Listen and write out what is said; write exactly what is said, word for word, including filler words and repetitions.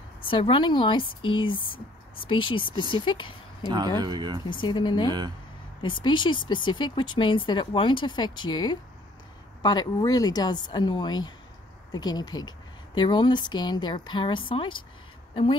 So running lice is species specific. Here we go. ah, There we go. Can you see them in there? Yeah. They're species specific, which means that it won't affect you, but it really does annoy the guinea pig. They're on the skin, they're a parasite, and we're